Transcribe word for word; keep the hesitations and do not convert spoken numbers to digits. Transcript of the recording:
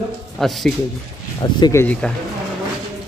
अस्सी के जी, अस्सी के जी का है।